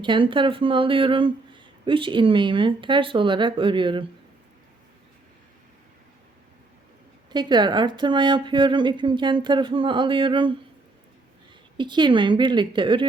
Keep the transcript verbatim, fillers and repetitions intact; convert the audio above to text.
Kendi tarafıma alıyorum. üç ilmeğimi ters olarak örüyorum. Tekrar arttırma yapıyorum. İpimi kendi tarafıma alıyorum. iki ilmeğimi birlikte örüyorum.